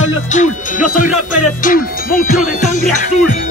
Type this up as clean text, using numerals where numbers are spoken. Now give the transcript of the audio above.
School, yo soy rapper school, monstruo de sangre azul.